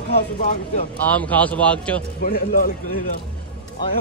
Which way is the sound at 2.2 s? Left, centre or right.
Left.